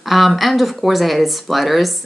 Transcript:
And of course I added splatters.